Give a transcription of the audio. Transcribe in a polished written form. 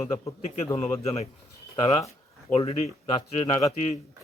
প্রত্যেককে ধন্যবাদ জানাই। তারা অলরেডি রাত্রে নাগাতি।